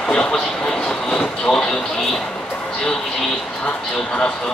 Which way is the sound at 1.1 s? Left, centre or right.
Centre.